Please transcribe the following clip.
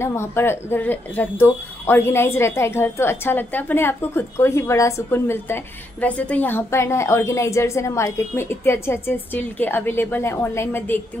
वहाँ पर अगर रख दो, ऑर्गेनाइज रहता है घर तो अच्छा लगता है, अपने आप को खुद को ही बड़ा सुकून मिलता है। वैसे तो यहाँ पर ना ऑर्गेनाइजर्स है ना मार्केट में इतने अच्छे अच्छे स्टील के अवेलेबल हैं, ऑनलाइन मैं देखती हूँ।